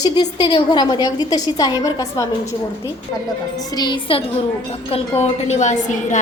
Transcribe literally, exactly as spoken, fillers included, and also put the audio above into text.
जशी दिसते देवघरामध्ये अगदी तशीच आहे बरं का स्वामींची मूर्ती. श्री सद्गुरू अक्कलकोट निवासी.